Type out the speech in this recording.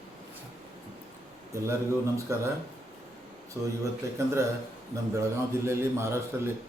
ಎಲ್ಲರಿಗೂ ನಮಸ್ಕಾರ. ಸೊ ಇವತ್ತು ಯಾಕಂದ್ರೆ ನಮ್ಮ ಬೆಳಗಾವಿ ಜಿಲ್ಲೆಯಲ್ಲಿ, ಮಹಾರಾಷ್ಟ್ರದಲ್ಲಿ.